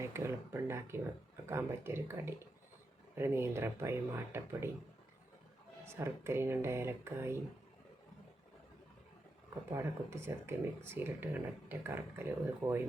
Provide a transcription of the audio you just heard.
എളുപ്പമുണ്ടാക്കി വെക്കാൻ പറ്റിയൊരു കടി. ഒരു നേന്ത്രപ്പഴം, ആട്ടപ്പൊടി, ശർക്കരയും രണ്ട് ഏലക്കായും ഒക്കെപ്പാടെ കുത്തിച്ചതക്കി മിക്സിയിലിട്ട് ഒറ്റ കറക്കൽ. ഒരു കോഴി.